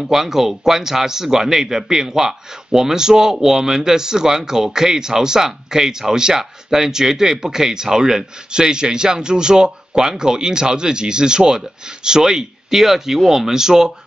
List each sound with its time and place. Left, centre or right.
0.0 s a man's voice: centre